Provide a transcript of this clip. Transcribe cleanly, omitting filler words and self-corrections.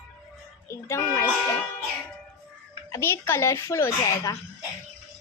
एकदम वाइट है। अभी ये कलरफुल हो जाएगा।